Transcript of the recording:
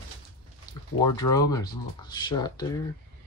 Wardrobe, there's a little shot there.